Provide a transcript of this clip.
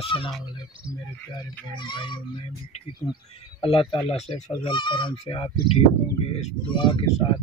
अस्सलाम वालेकुम मेरे प्यारे बहन भाइयों, मैं भी ठीक हूँ। अल्लाह ताला से फजल करम से आप भी ठीक होंगे, इस दुआ के साथ।